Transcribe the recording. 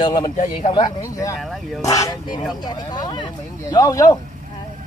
Là mình chơi vậy không đó. Vô vô.